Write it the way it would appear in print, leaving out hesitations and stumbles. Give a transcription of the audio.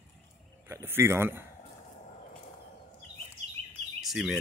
Got the feet on it. See me.